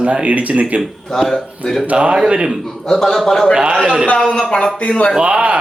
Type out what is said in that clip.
ഇടിച്ചു നിൽക്കും. താഴെ വരും. താഴെ വരും. അത് പല പല താഴെ വരും. ഉണ്ടാവുന്ന പണത്തിൽ നിന്ന്. വാ.